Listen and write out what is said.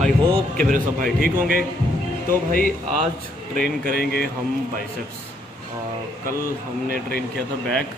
I hope कि मेरे सब भाई ठीक होंगे। तो भाई आज ट्रेन करेंगे हम बाइसेप्स। कल हमने ट्रेन किया था बैक।